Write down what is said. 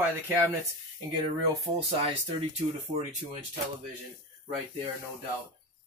The cabinets and get a real full-size 32 to 42 inch television right there, no doubt.